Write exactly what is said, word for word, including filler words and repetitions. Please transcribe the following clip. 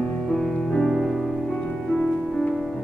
(no speech)